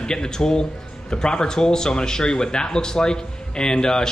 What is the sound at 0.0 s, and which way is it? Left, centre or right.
Speech, centre.